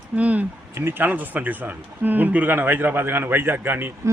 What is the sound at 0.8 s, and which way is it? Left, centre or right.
A man's voice, right.